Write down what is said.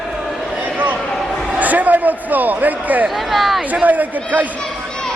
Trzymaj mocno rękę! Trzymaj! Trzymaj rękę, pchaj się.